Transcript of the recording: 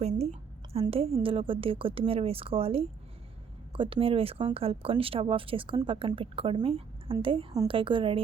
పోయింది. అంతే. ఇందులో కొద్దిగా కొత్తిమీర వేసుకోవాలి. కొత్తిమీర వేసుకొని కలుపుకొని స్టవ్ ఆఫ్ చేసుకొని పక్కన పెట్టుకోవడమే. అంతే, వంకాయ కూర రెడీ.